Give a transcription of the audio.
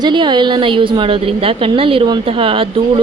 ಆಯಿಲನ್ನು ಯೂಸ್ ಮಾಡೋದ್ರಿಂದ ಕಣ್ಣಲ್ಲಿರುವಂತಹ ಧೂಳು.